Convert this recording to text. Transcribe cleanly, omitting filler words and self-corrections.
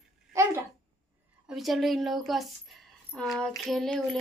ए बेटा, अभी चलो इन लोगों को खेले उले।